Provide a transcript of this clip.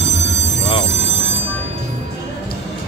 Wow.